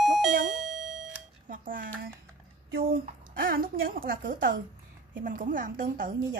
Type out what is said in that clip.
Nút nhấn hoặc là chuông, nút nhấn hoặc là cử từ thì mình cũng làm tương tự như vậy.